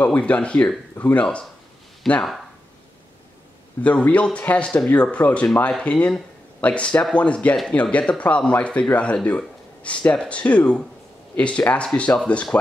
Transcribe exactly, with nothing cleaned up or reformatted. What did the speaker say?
What we've done here. Who knows? Now, the real test of your approach, in my opinion, like step one is get, you know, get the problem right, figure out how to do it. Step two is to ask yourself this question.